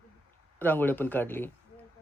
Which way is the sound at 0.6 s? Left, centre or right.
Centre.